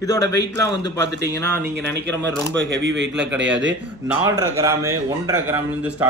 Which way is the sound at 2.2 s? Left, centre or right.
Right.